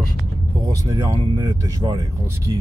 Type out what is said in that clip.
Փողոցների անունները դժվար է, խոսքի։